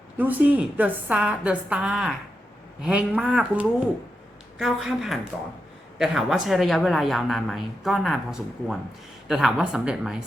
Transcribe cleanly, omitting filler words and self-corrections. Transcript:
ดูสิ The Star The Star เฮงมากคุณลูก ก้าวข้ามผ่านก่อน แต่ถามว่าใช้ระยะเวลายาวนานไหม ก็นานพอสมควร แต่ถามว่าสำเร็จไหม